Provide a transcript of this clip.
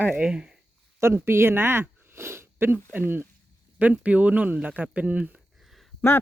ต้นปีหั้นนะ เป็นปิวนุ่น แล้วก็เป็นมา